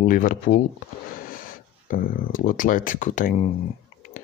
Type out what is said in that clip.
Liverpool. O Atlético tem.